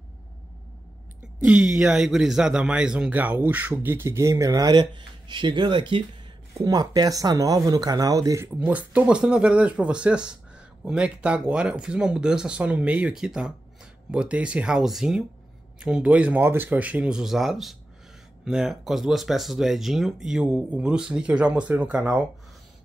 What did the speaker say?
E aí, gurizada, mais um Gaúcho Geek Gamer na área, chegando aqui com uma peça nova no canal. Tô mostrando a verdade pra vocês como é que tá agora. Eu fiz uma mudança só no meio aqui, tá? Botei esse hallzinho com dois móveis que eu achei nos usados, né? Com as duas peças do Edinho e o Bruce Lee, que eu já mostrei no canal.